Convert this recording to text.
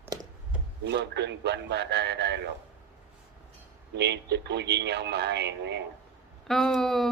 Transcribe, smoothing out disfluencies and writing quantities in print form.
เมื่อคืนฝันว่าได้อะไรหรอก มีแต่ผู้หญิงเอามาให้เนี่ย โอ้